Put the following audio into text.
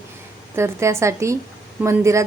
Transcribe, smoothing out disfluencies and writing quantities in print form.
तर त्यासाठी मंदिरात.